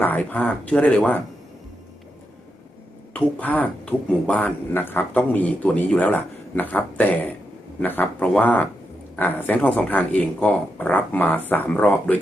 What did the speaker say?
ลายภาคเชื่อได้เลยว่า ทุกภาคทุกหมู่บ้านนะครับ ต้องมีตัวนี้อยู่แล้วล่ะนะครับ แต่นะครับเพราะว่า แสงทองสองทางเองก็รับมา 3 รอบโดย